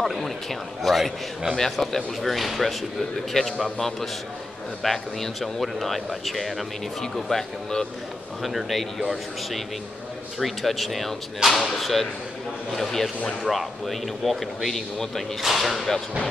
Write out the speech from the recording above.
Caught it when it counted. Right. Yeah. I mean, I thought that was very impressive. The catch by Bumpus in the back of the end zone. What a night by Chad. I mean, if you go back and look, 180 yards receiving, 3 touchdowns, and then all of a sudden, you know, he has one drop. Well, you know, walking the meeting, the one thing he's concerned about is the one